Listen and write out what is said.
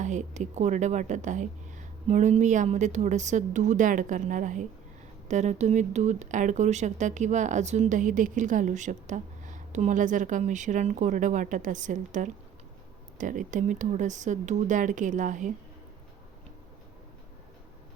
आहे ते कोरडं वाटत आहे, म्हणून मी यामध्ये थोडंसं दूध ॲड करणार आहे. तर तुम्ही दूध ॲड करू शकता किंवा अजून दही देखील घालू शकता, तुम्हाला जर का मिश्रण कोरडं वाटत असेल तर. तर इथे मी थोडंसं दूध ॲड केलं आहे.